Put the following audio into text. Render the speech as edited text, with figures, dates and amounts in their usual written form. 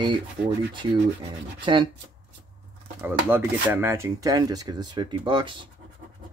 8, 42, and 10. I would love to get that matching 10 just because it's 50 bucks.